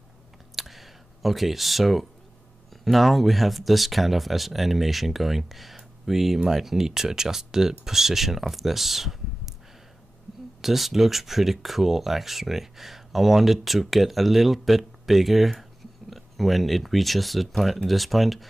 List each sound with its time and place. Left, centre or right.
0.6 s a sound: centre
2.7 s speech: centre
10.6 s speech: centre